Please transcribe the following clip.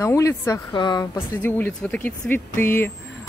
На улицах, посреди улиц вот такие цветы.